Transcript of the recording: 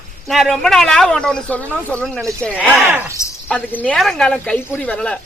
நான் ரொம்ப நாளா உன்ட்ட ஒண்ணு சொல்லணும்னு நினைச்சேன். அதுக்கு நேரங்காலம் கைக்கூடி வரல.